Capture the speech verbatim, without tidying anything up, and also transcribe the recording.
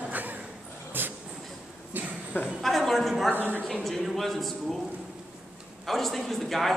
If I had learned who Martin Luther King Junior was in school, I would just think he was the guy.